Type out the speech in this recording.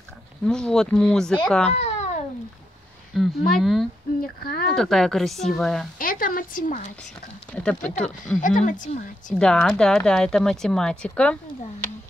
Ну вот музыка. Это, мне кажется, Ну, какая красивая. Это математика. Это математика. Да, это математика. Да.